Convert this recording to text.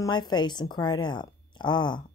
My face and cried out, "Ah,